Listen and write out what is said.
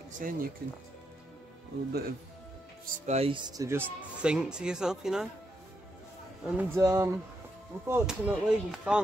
In, you can a little bit of space to just think to yourself, you know. And unfortunately we can't.